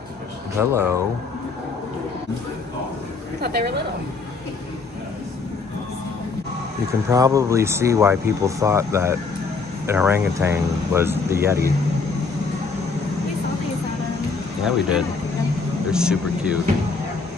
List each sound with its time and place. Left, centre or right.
0.6 s speech: centre
3.3 s a woman's voice: right
6.9 s speech: centre
14.6 s speech: centre